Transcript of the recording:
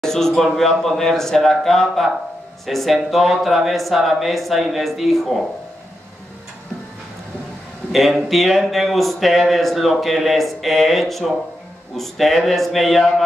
Jesús volvió a ponerse la capa, se sentó otra vez a la mesa y les dijo: ¿Entienden ustedes lo que les he hecho? Ustedes me llaman